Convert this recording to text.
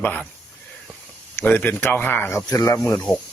บาท เลยเป็น95ครับเส้นละ16,000